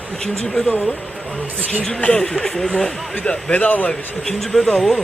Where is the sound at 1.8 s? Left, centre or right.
Left.